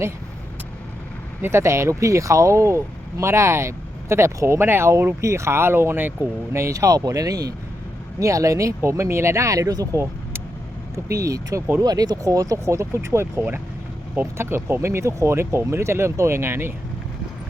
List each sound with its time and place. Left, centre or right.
1.4 s speech: right
6.5 s speech: right
8.2 s speech: right
11.8 s speech: right